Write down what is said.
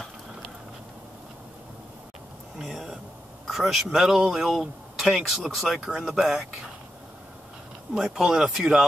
Yeah, crushed metal, the old tanks looks like are in the back. Might pull in a few dollars.